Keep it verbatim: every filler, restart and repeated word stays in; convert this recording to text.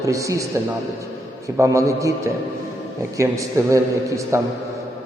Присісти навіть. Хіба малі діти, яким стелили якісь там.